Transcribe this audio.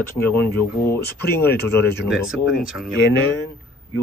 같은 경우는 요거 스프링을 조절해 주는 거고, 스프링 장력. 얘는.